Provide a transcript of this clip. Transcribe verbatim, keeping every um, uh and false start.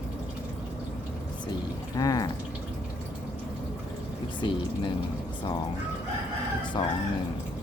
สี่ ห้า เลขสี่หนึ่งสอง เลขสองหนึ่ง